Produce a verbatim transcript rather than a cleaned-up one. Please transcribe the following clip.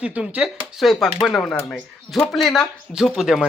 ती तुमचे स्वयंपाक बनवणार नाही. झोपली ना, झोपू द्या.